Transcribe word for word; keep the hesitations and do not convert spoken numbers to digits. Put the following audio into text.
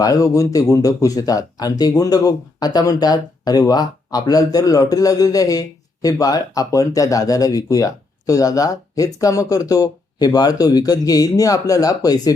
बाळ बघून ते गुंड खुश होतात आणि ते गुंड बघ आता म्हणतात, अरे वा, आपल्याला तर लॉटरी लागलेली आहे, हे बाळ आपण त्या दादाला विकूया. तो दादा हेच कामं करतो, हे बाळ तो विकत घेईल आणि आपल्याला पैसे.